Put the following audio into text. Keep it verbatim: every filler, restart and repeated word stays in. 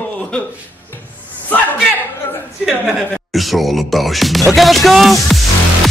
It's all about humanity. Oke, bosku.